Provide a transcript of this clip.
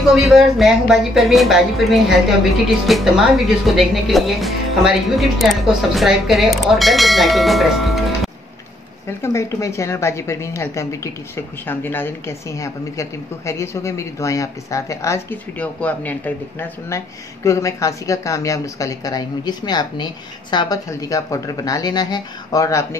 Viewers, मैं हूं बाजी परवीन। बाजी परवीन हेल्थ और ब्यूटी टिप्स के तमाम वीडियोस को देखने के लिए हमारे यूट्यूब चैनल को सब्सक्राइब करें और bell button icon को प्रेस कीजिए। Welcome back to my channel Baji Parveen health and beauty tips से खुश आमदीद। नाज़रीन, कैसी हैं आप? उम्मीद करती हूँ खैरियत हो गए। मेरी दुआएं आपके साथ है। आज की इस वीडियो को आपने अंत तक देखना सुनना है, क्योंकि मैं खांसी का कामयाब नुस्खा लेकर आई हूँ, जिसमें आपने साबुत हल्दी का पाउडर बना लेना है और आपने।